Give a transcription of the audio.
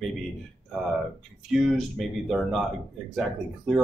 maybe confused, maybe they're not exactly clear.